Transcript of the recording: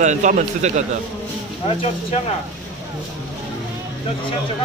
人专门吃这个的。来，叫一枪啊！叫一枪。